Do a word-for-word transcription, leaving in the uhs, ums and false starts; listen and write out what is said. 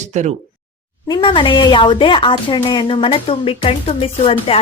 ನಿಮ್ಮ ಮನೆಯ ಯಾವುದೇ ಆಚರಣೆಯನ್ನು ಮನತುಂಬಿ ಕಣ್ತುಂಬಿಸುವಂತೆ.